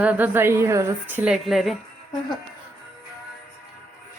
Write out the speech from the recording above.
Arada da yiyoruz çilekleri.